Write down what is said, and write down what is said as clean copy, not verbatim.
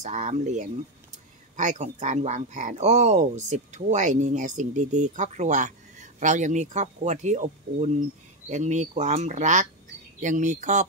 3เหรียญ ไพ่ของการวางแผน โอ้10ถ้วยนี่ไงสิ่งดีๆ ครอบครัว เรายังมีครอบครัวที่อบอุ่น ยังมีความรัก ยังมีครอบ